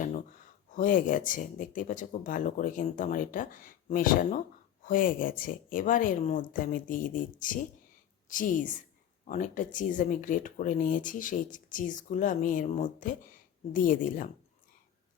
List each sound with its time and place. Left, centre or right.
0.7 s speech: left
8.3 s speech: left